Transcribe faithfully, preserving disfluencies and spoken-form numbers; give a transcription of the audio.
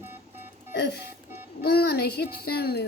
Öf, bunları hiç sevmiyorum.